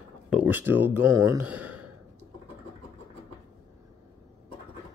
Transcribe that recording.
But we're still going.